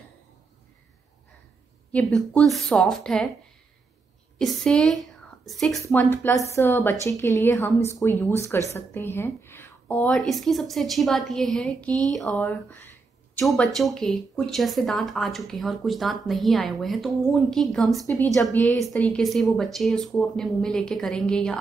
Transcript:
ये बिल्कुल सॉफ्ट है। इससे 6 मंथ प्लस बच्चे के लिए हम इसको यूज़ कर सकते हैं। और इसकी सबसे अच्छी बात यह है कि जो बच्चों के कुछ जैसे दांत आ चुके हैं और कुछ दांत नहीं आए हुए हैं, तो वो उनकी गम्स पे भी जब ये इस तरीके से वो बच्चे उसको अपने मुंह में लेके करेंगे या